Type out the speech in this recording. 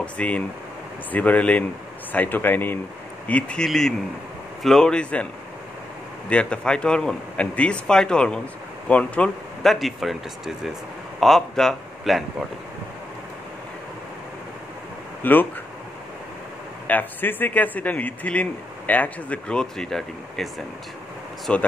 Auxin, gibberellin, cytokinin, ethylene, florigen. They are the phytohormone, and these phytohormones control the different stages of the plant body. Look, abscisic acid and ethylene act as a growth retarding agent. So the